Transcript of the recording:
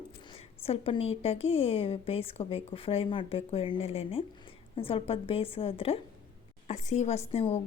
ಸ್ವಲ್ಪ ನೀಟಾಗಿ ಬೇಯಿಸ್ಕೋಬೇಕು, ಫ್ರೈ ಮಾಡಬೇಕು ಎಣ್ಣೆಲೇ. ಒಂದು ಸ್ವಲ್ಪ ಹೊತ್ತು ಬೇಯಿಸಿದ್ರೆ ಹಸಿ ವಾಸನೆ ಹೋಗಿ.